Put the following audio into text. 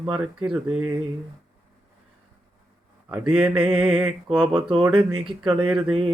മറക്കരുതേ. അടിയനെ കോപത്തോടെ നീക്കിക്കളയരുതേ.